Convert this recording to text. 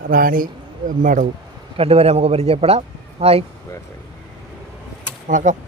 റാണി മേഡവും. രണ്ടുപേരെ നമുക്ക് പരിചയപ്പെടാം. ഹായ്, വണക്കം.